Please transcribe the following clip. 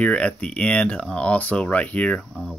Here at the end, also right here,